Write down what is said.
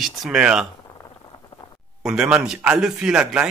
Nichts mehr. Und wenn man nicht alle Fehler gleich